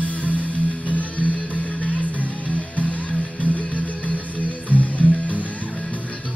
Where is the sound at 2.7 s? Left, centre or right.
Left.